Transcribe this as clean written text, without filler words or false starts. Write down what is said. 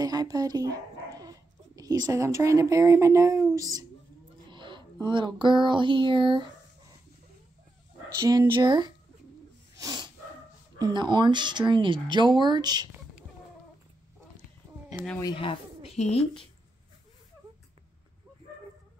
Hi, buddy. He says, I'm trying to bury my nose. A little girl here. Ginger. And the orange string is George. And then we have Pink.